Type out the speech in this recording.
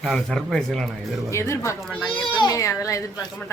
நான் சர்ப்ரைஸ் எல்லாம் நான் எதிர்பார்க்கல. எதிர்பார்க்க மாட்டாங்க எப்பவுமே, அதெல்லாம் எதிர்பார்க்க மாட்டாங்க.